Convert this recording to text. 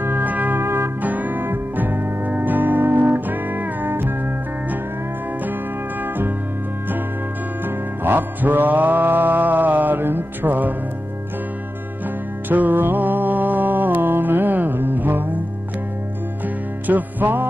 I've tried and tried to run and hide, to find.